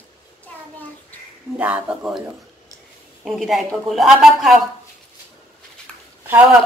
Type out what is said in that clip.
Diaper खोलो, इनकी diaper खोलो। आप खाओ खाओ आप।